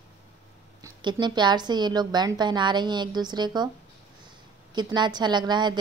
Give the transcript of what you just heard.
कितने प्यार से ये लोग बैंड पहना रही हैं एक दूसरे को, कितना अच्छा लग रहा है।